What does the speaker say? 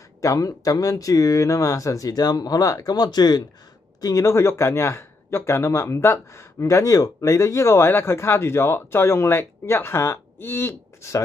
咁樣轉啊嘛，順時針。好啦，咁我轉，見唔見到佢喐緊㗎？喐緊啊嘛，唔得，唔緊要，嚟到依個位咧，佢卡住咗，再用力一下，依上。